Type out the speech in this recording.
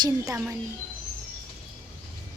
Chintamani.